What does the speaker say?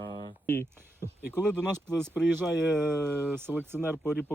І коли до нас приїжджає селекціонер по.